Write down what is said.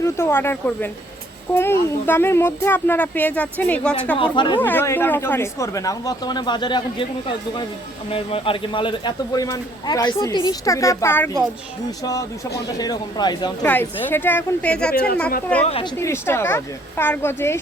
দ্রুত অর্ডার করবেন। কম দামের মধ্যে আপনারা পেয়ে যাচ্ছেন এই গজ কাপড়গুলো একদম অফারে। মিস করবেন। এখন বর্তমানে বাজারে এখন যে কোনো দোকানে আপনার আর কি মালের এত পরিমাণ 130 টাকা পার গজ। 200 250 এরকম প্রাইস এখন চলতেছে। প্রাইস সেটা এখন পেয়ে যাচ্ছেন মাত্র 130 টাকা পার গজে।